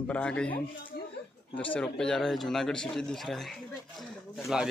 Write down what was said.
पर आ गए हम, इधर से रोपवे जा रहा है, जूनागढ़ सिटी दिख रहा है। चलो आगे।